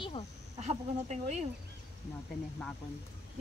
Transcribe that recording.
Hijos. Ajá, porque no tengo hijos. No tenés más, Wendy.